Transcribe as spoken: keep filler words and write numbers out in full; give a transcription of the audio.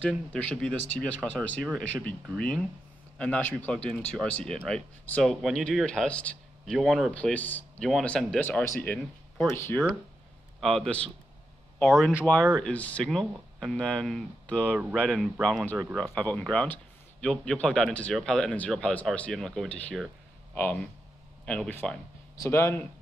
In, there should be this T B S Crossfire receiver. It should be green, and that should be plugged into R C in, right? So when you do your test, you'll wanna replace, you'll wanna send this R C in port here. Uh, this orange wire is signal, and then the red and brown ones are five volt and ground. You'll, you'll plug that into ZeroPilot, and then ZeroPilot's R C in will go into here, um, and it'll be fine. So then